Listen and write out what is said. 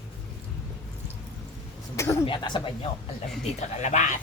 Sumasarap yata sa banyo. Ang lamig dito sa labas.